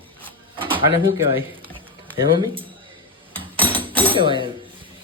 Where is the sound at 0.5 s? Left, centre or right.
Centre.